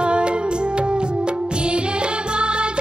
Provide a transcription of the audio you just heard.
केरवा।